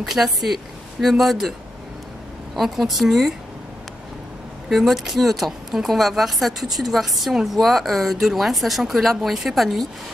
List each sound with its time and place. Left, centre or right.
0.0 s a woman's voice: centre
2.5 s a woman's voice: centre
4.6 s a woman's voice: centre